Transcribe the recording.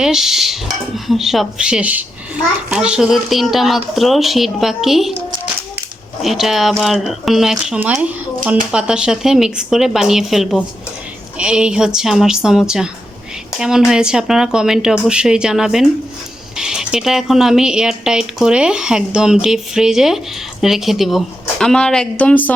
শেষ, সব শেষ, আর শুধু তিনটা মাত্র শিট বাকি। এটা আবার অন্য এক সময় অন্য পাতার সাথে মিক্স করে বানিয়ে ফেলবো। এই হচ্ছে আমার সমোচা। কেমন হয়েছে আপনারা কমেন্টে অবশ্যই জানাবেন। এটা এখন আমি এয়ার টাইট করে একদম ডিপ ফ্রিজে রেখে দিব। আমার একদম।